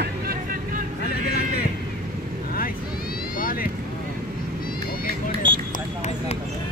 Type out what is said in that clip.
Dale adelante. Nice. Vale. Okay, corner.